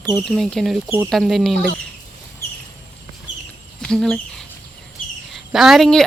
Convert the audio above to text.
പോത്ത് മേയ്ക്കാൻ ഒരു കൂട്ടം തന്നെയുണ്ട്. ഞങ്ങൾ ആരെങ്കിലും.